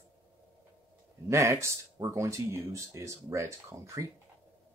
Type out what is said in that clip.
Next, we're going to use is red concrete.